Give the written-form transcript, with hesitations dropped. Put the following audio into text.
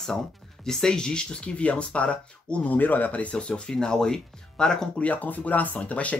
De 6 dígitos que enviamos para o número, vai aparecer o seu final aí, para concluir a configuração. Então vai chegar.